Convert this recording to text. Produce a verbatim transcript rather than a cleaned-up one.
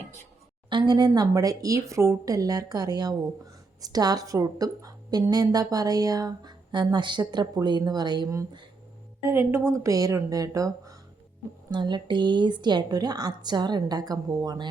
അങ്ങനെ നമ്മുടെ ഈ ഫ്രൂട്ട് എല്ലാവർക്കും അറിയാവോ? സ്റ്റാർ ഫ്രൂട്ടും പിന്നെ എന്താ പറയുക, നക്ഷത്രപ്പുളി എന്ന് പറയും. രണ്ട് മൂന്ന് പേരുണ്ട് കേട്ടോ. നല്ല ടേസ്റ്റി ആയിട്ടൊരു അച്ചാർ ഉണ്ടാക്കാൻ പോവുകയാണ്.